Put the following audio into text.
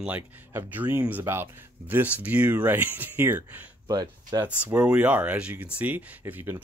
Like, have dreams about this view right here. But that's where we are. As you can see, if you've been